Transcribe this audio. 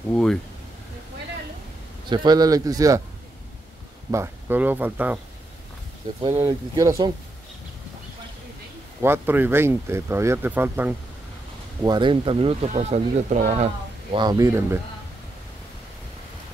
Uy. Se fue la luz. Se fue la electricidad. Va, solo faltaba. Se fue la electricidad. ¿Qué horas son? 4:20. Todavía te faltan 40 minutos para salir de trabajar. Wow, miren, ve.